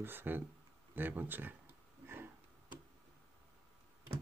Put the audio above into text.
셋, 네 번째.